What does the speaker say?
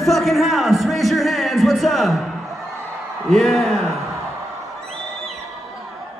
Fucking house, raise your hands, what's up? Yeah.